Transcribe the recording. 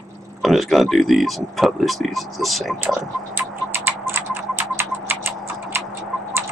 I'm just going to do these and publish these at the same time.